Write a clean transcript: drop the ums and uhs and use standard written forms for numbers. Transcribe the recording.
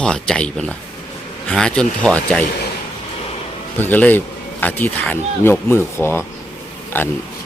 ้อใจเพิ่นว่า หาจนท้อใจ เพิ่นก็เลยอธิษฐานยกมือขอ อัน